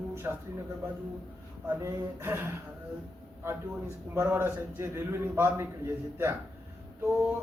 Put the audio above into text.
શાસ્ત્રીનગર બાજુ અને આરટીઓની કુંભારવાડા સાઈડ જે રેલવેની બહાર નીકળીએ છીએ ત્યાં તો.